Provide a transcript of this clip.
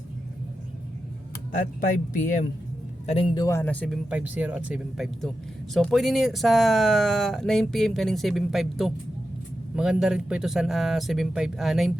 At 5 PM. Kaning duwa na 750 at 752. So pwede ni sa 9 PM kaning 752. Maganda rin po ito sa 75 9.